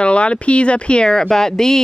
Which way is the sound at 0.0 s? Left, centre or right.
Left.